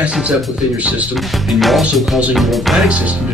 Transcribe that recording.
Acids up within your system, and you're also causing your lymphatic system to